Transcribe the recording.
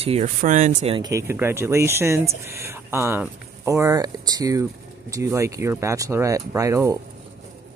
To your friend saying, okay, congratulations, or to do like your bachelorette bridal.